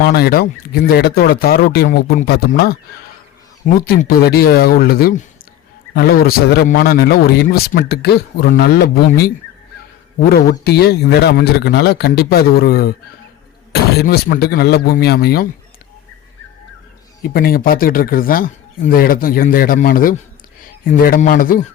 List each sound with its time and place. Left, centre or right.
0.0 s a man's voice: left
3.8 s a man's voice: left
17.2 s a man's voice: left